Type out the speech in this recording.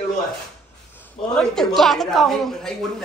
Luôn rồi. Quýnh từ cha tới con luôn. Thấy quýnh.